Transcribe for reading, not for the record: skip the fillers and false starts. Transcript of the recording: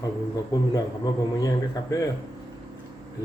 ขอบคุณขอบคุณพี่น้องครับมาเบิ่งมาแย่งด้วยครับเด้อ